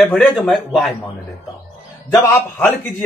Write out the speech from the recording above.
Average मैं y मान लेता हूं। जब आप हल कीजिए।